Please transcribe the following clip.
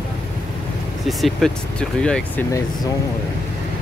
C'est ces petites rues avec ces maisons.